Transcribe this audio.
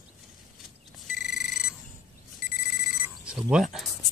Somewhere.